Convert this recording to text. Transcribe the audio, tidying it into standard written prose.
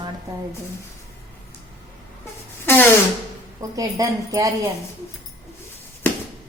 ಮಾಡ್ತಾ ಇದ್ದೀನಿ. Okay, done, carry on.